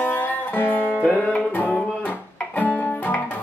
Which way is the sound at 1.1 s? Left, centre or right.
Centre.